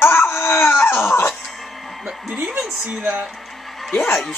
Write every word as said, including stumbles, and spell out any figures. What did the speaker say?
Ah! Did you even see that? Yeah, you.